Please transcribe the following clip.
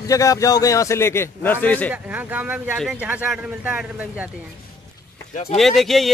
जगह आप जाओगे यहाँ से लेके नर्सरी से? हाँ, गांव में भी जाते हैं, जहाँ से ऑर्डर मिलता है ऑर्डर में भी जाते हैं। ये देखिए, ये।